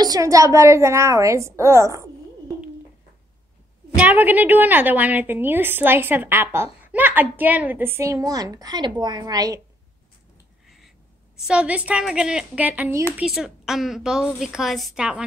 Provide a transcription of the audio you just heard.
This turns out better than ours. Ugh. Now we're going to do another one with a new slice of apple. Not again with the same one. Kind of boring, right? So this time we're going to get a new piece of bowl because that one